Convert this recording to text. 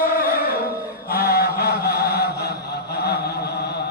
আহা।